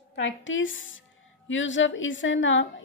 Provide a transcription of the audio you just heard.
Practice use of is and